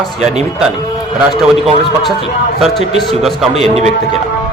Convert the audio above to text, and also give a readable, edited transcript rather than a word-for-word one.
या निमित्ताने राष्ट्रवादी काँग्रेस पक्षाचे सरचिटणीस शिवदास कांबळे यांनी व्यक्त केला.